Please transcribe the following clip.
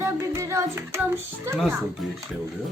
Biberi açıklamıştım ya. Nasıl bir şey oluyor?